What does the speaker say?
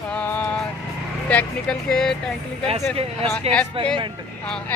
Technical के SK experiment.